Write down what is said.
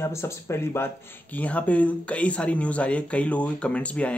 यहाँ पे सबसे पहली बात कि यहाँ पे कई सारी न्यूज़ आ रही है, कई लोगों के कमेंट्स भी आए।